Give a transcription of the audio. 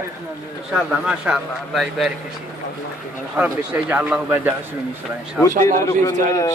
ان شاء الله، ما شاء الله، الله يبارك يا سيدي. ربي سيجعل الله بعد عسر يسرا ان شاء الله. ودينا لو كان.